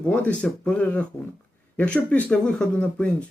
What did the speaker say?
Відбуватися перерахунок. Якщо після виходу на пенсію